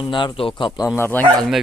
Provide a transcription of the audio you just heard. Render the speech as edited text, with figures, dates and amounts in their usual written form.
Nerede o kaplanlardan gelme?